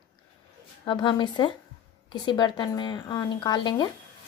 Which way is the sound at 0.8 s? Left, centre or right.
Centre.